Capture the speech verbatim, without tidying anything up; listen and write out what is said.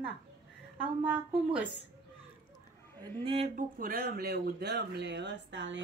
Na. Acum cum îs? Ne bucurăm, le udăm, le ăsta, le.